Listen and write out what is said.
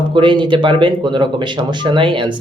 করেই নিতে পারবেন, কোনো রকমের সমস্যা নাই।